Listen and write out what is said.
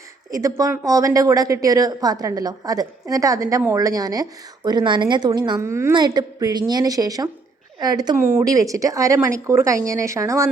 ഇതിപ്പം ഓവന്റെ കൂടെ കിട്ടിയൊരു പാത്രം ഉണ്ടല്ലോ അത്. എന്നിട്ട് അതിന്റെ മുകളിൽ ഞാൻ ഒരു നനഞ്ഞ തുണി നന്നായിട്ട് പിഴിഞ്ഞതിന് ശേഷം എടുത്ത് മൂടി വെച്ചിട്ട് അരമണിക്കൂർ കഴിഞ്ഞതിന് ശേഷമാണ്.